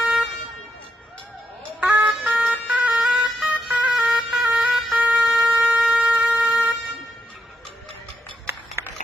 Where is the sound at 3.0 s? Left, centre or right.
Centre.